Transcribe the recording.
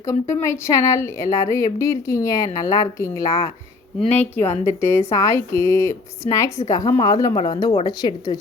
Welcome to my channel. எல்லோரும் எப்படி இருக்கீங்க? நல்லா இருக்கீங்களா? இன்னைக்கு வந்துட்டு சாய்க்கு ஸ்நாக்ஸுக்காக மாதுளம்பழம் வந்து உடச்சி எடுத்து.